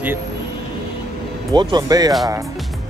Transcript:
我准备啊。